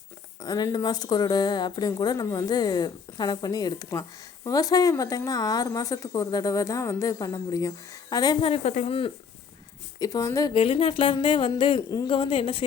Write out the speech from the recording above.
2 மாதத்துக்கு ஒரு தடவை அப்படின்னு கூட நம்ம வந்து கணக்கு பண்ணி எடுத்துக்கலாம். விவசாயம் பார்த்திங்கன்னா 6 மாதத்துக்கு ஒரு தடவை தான் வந்து பண்ண முடியும். அதே மாதிரி பார்த்திங்கன்னா இப்போ வந்து வெளிநாட்டிலருந்தே வந்து இங்கே வந்து என்ன.